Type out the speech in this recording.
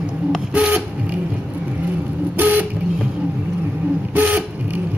(no speech)